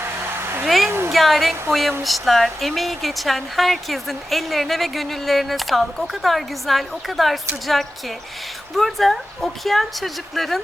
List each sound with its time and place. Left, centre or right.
0.2 s a sound: right
0.6 s a woman's voice: centre
0.9 s speech: right
1.1 s speech: centre